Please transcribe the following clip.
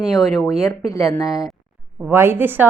ഇനിയൊരു ഉയിർപ്പില്ലെന്ന്. വൈദ്യശാസ്ത്ര.